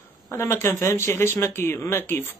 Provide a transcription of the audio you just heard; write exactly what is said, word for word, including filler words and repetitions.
أنا ما كنفهمش علاش ما كي ما كي.